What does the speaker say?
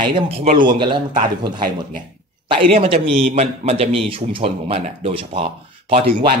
เนี่ยพอมารวมกันแล้วมันกลายเป็นคนไทยหมดไงแต่อันเนี้ยมันจะมีชุมชนของมันอะโดยเฉพาะพอถึงวัน